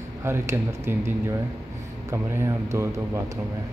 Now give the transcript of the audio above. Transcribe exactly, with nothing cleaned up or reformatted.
हर एक के अंदर तीन तीन जो है कमरे हैं और दो दो बाथरूम हैं।